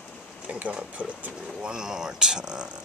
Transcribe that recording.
I think I'm gonna put it through one more time.